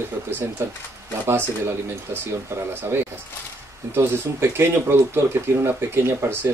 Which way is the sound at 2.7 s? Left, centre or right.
Right.